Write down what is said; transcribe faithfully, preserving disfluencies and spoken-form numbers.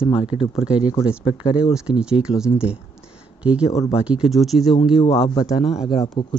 Market ऊपर का area को रिस्पेक्ट करे और उसके नीचे ही क्लोजिंग दे, ठीक है। और बाकी के जो चीज़ें होंगी वो आप बताना, अगर आपको कुछ।